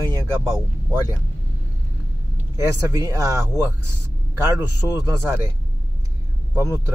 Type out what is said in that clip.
Anhangabaú. Olha, essa a rua Carlos Souza Nazaré. Vamos no